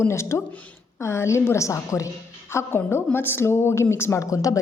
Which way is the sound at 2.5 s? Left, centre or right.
Left.